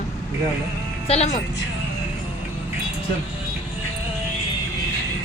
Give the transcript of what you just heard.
झालं. चला मग. चल.